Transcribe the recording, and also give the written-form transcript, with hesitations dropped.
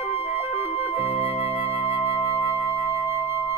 (no speech)